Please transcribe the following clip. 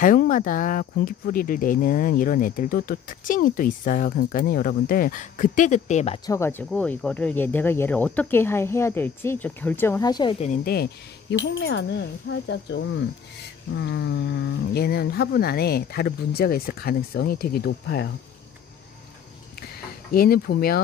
다육마다 공기뿌리를 내는 이런 애들도 또 특징이 또 있어요. 그러니까는 여러분들 그때그때 맞춰가지고 이거를 내가 얘를 어떻게 해야 될지 좀 결정을 하셔야 되는데, 이 홍매화는 살짝 좀 얘는 화분 안에 다른 문제가 있을 가능성이 되게 높아요. 얘는 보면.